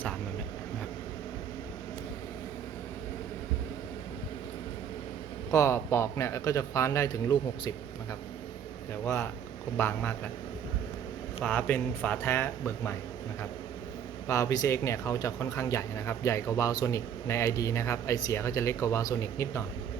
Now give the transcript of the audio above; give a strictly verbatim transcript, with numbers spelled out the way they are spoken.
สามแบบนี้นะครับ ก็ปอกเนี่ยก็จะคว้านได้ถึงลูก หกสิบ นะครับ แต่ว่าก็บางมากแล้ว ฝาเป็นฝาแท้เบิกใหม่นะครับ วาล์ว พี ซี เอ็กซ์ เนี่ยเขาจะค่อนข้างใหญ่นะครับ ใหญ่กว่าวาล์วโซนิกใน ไอ ดี นะครับ ไอเสียก็จะเล็กกว่าวาล์วโซนิกนิดหน่อย